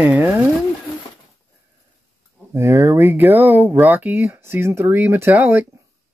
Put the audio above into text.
And there we go. Rocky Season 3 Metallic.